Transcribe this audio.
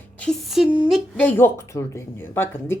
Kesinlikle yoktur deniliyor. Bakın.